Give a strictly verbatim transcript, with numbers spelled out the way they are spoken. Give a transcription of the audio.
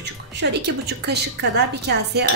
Şöyle iki buçuk kaşık kadar bir kaseye.